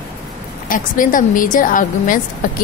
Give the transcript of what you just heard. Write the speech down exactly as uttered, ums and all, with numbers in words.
Explain the major arguments.